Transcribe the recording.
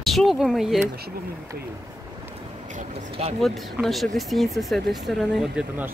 Шубы мы есть. На шубу мы не поедем. Вот наша гостиница с этой стороны. Вот где-то наш.